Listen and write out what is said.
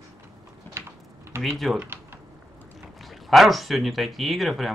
Ведет. Хорошие сегодня такие игры прям.